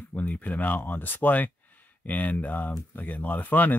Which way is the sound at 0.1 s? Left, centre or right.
Left.